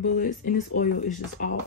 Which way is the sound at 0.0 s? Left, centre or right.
Left.